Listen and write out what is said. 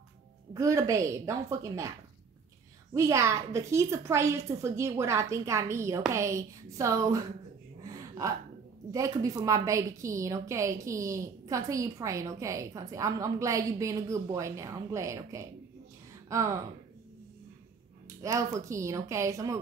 Good or bad, don't fucking matter. We got the key to pray is to forget what I think I need, okay? So, that could be for my baby Ken, okay? Ken, continue praying, okay? Continue. I'm glad you being a good boy now. I'm glad, okay? That was for Ken, okay? So I'm